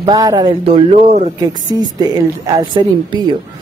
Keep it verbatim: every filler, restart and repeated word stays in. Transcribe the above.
Vara del dolor que existe el, al ser impío.